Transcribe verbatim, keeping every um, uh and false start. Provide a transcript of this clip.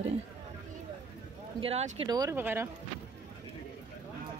रहे हैं। गैराज के डोर वगैरह।